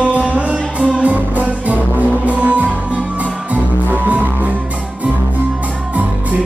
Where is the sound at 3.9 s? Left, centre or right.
Right.